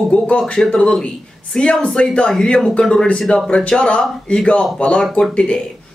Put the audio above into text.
ಗೋಕಾಕ್ ಕ್ಷೇತ್ರದಲ್ಲಿ ಸಿಎಂ ಸಹಿತ ಹಿರಿಯ ಮುಖಂಡರು ನಡೆಸಿದ ಪ್ರಚಾರ ಈಗ ಫಲ ಕೊಟ್ಟಿದೆ.